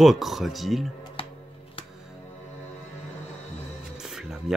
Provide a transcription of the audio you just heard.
Crocodile. Flamia.